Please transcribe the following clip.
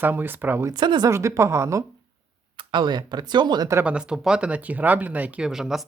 Самою справою. Це не завжди погано, але при цьому не треба наступати на ті граблі, на які ви вже наступили.